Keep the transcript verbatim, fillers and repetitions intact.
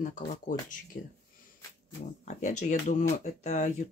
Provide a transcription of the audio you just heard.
На колокольчике. Вот. Опять же, я думаю, это